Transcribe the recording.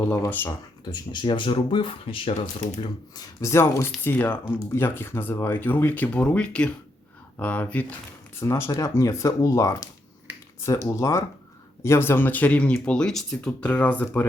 Лаваша, точніше. Я вже робив і ще раз зроблю. Взяв ось ці, як їх називають, рульки-бурульки. Від. Це наша ряб? Ні, це Улар. Це Улар. Я взяв на чарівній поличці, тут три рази.